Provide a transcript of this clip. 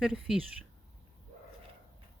Фіш.